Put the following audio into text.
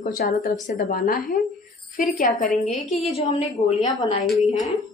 को चारों तरफ से दबाना है। फिर क्या करेंगे कि ये जो हमने गोलियां बनाई हुई हैं।